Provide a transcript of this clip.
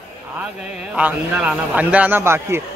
आ गए हैं, अंदर आना बाकी। अंदर आना बाकी है।